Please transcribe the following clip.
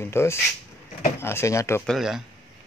Windows, AC-nya double ya.